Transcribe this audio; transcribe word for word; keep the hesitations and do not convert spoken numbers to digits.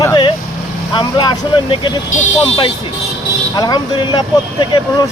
আমরা আসলে নেগেটিভ খুব কম পাইছি, আলহামদুলিল্লাহ। প্রত্যেকে।